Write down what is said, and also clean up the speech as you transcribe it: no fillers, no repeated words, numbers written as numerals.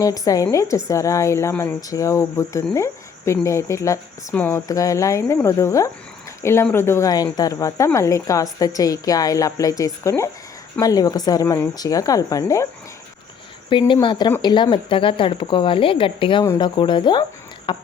Minutes అయింది చూసారా, ఇలా మంచిగా ఉబ్బుతుంది పిండి అయితే. ఇట్లా స్మూత్గా ఎలా అయింది, మృదువుగా. ఇలా మృదువుగా అయిన తర్వాత మళ్ళీ కాస్త చెయ్యికి ఆయిల్ అప్లై చేసుకొని మళ్ళీ ఒకసారి మంచిగా కలపండి. పిండి మాత్రం ఇలా మెత్తగా తడుపుకోవాలి, గట్టిగా ఉండకూడదు.